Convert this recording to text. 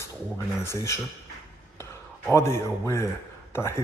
Organization? Are they aware that